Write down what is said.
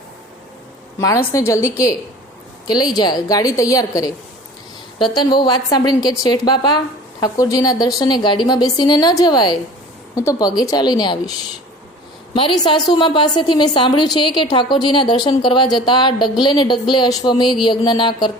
માણસને જલ્દી કે લઈ જાય, ગાડી તૈયાર કરે. રતન બહુ વાત સાંભળીને કે, શેઠ બાપા, ઠાકોરજીના દર્શને ગાડીમાં બેસીને ન જવાય, હું તો પગે ચાલીને આવીશ. મારી સાસુમા પાસેથી મેં સાંભળ્યું છે કે ઠાકોરજીના દર્શન કરવા જતા ડગલે ને ડગલે અશ્વમેઘ યજ્ઞના.